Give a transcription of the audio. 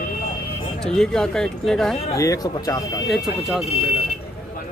अच्छा, ये क्या का कितने का है? ये 150 का है। 150 रुपये का है।